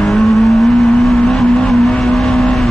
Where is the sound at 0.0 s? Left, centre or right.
Centre.